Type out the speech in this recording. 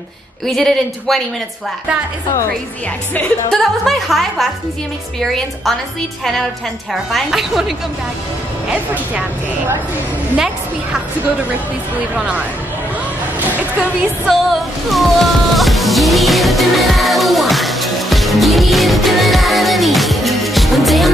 We did it in 20 minutes flat. That is a crazy exit. So that was my high wax museum experience. Honestly, 10 out of 10 terrifying. I want to come back every damn day. Next, we have to go to Ripley's Believe It or Not. It's gonna be so cool. Give me everything that I ever want. Give me everything that I ever need. One day I'm